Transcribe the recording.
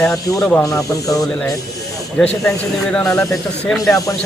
ह्या तीव्र भावना आपण कळवलेल्या आहेत. जसे त्यांचे निवेदन आलं, त्याच्या सेम डे आपण.